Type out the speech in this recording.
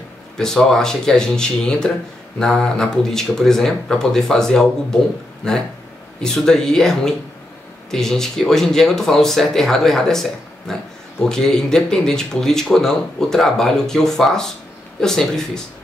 O pessoal acha que a gente entra na política, por exemplo, para poder fazer algo bom, né? Isso daí é ruim. Tem gente que, hoje em dia, eu tô falando certo é errado, o errado é certo, né? Porque independente de político ou não, o trabalho que eu faço, eu sempre fiz.